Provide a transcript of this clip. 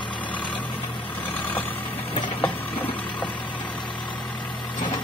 (no speech)